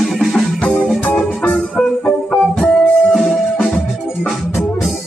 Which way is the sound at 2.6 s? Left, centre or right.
Centre.